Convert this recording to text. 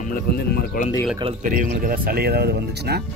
நம்மளுக்கு வந்து இந்த மாதிரி குழந்தைகளுக்கு அல்லது பெரியவங்களுக்கு ஏதாவது சளி ஏதாவது வந்துச்சுன்னா.